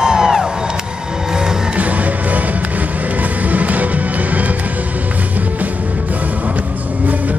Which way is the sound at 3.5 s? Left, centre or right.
Right.